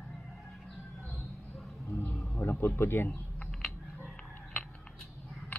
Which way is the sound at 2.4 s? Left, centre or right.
Left.